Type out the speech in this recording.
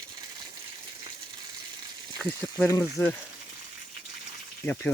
Kışlıklarımızı yapıyoruz.